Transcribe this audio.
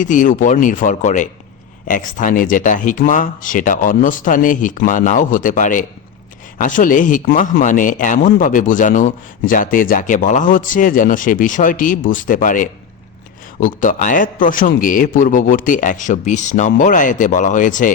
পরিস্থিতির উপর নির্ভর করে। এক স্থানে যেটা হিকমা সেটা অন্য স্থানে হিকমা নাও হতে পারে। আসলে হিকমাহ মানে এমনভাবে বোঝানো যাতে যাকে বলা হচ্ছে যেন সে বিষয়টি বুঝতে পারে। উক্ত আয়াত প্রসঙ্গে পূর্ববর্তী 120 নম্বর আয়াতে বলা হয়েছে।